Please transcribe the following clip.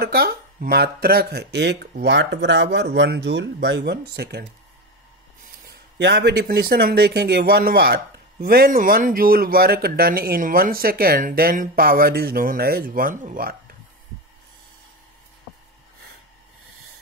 का मात्रक है। 1 वाट बराबर 1 joule by 1 second. यहाँ पे डिफिनीशन हम देखेंगे। 1 watt, when 1 joule work done in 1 second then power is known as 1 watt.